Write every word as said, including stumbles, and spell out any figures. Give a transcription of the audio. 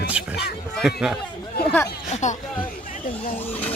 It's special.